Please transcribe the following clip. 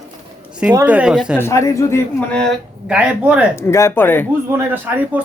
চিন্তা করছেন। শাড়ি যদি মানে গায়ে পরে, গায়ে পরে বুঝবো না এটা শাড়ি।